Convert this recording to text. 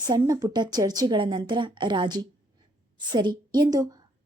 ಸಣ್ಣ ಪುಟ್ಟ ಚರ್ಚೆಗಳ ನಂತರ ರಾಜಿ ಸರಿ ಎಂದು.